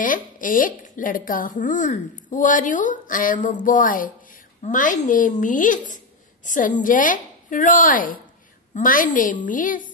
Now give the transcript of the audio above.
एक लड़का हूँ। Who are you? I am a boy. My name is Sanjay Roy. My name is